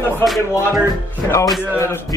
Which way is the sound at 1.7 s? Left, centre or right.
Left.